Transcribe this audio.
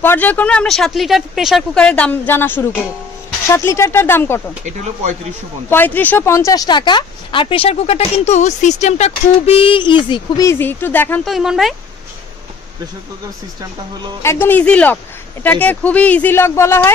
পর্যায়ক্রমে আমরা 7 litre pressure কুকারের দাম জানা শুরু করি। 7 লিটারটার দাম কত? এটা হলো 3550। 3550 টাকা। আর প্রেসার কুকারটা কিন্তু সিস্টেমটা খুবই ইজি, খুবই ইজি। একটু দেখান তো ইমন ভাই। প্রেসার কুকার সিস্টেমটা হলো একদম ইজি লক, এটাকে খুবই ইজি লক বলা হয়।